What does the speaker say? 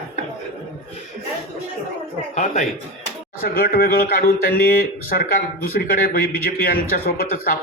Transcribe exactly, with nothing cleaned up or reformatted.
हा ताई. असं गट वेगळं काढून त्यांनी सरकार दुसरीकडे बीजेपी यांच्यासोबतच.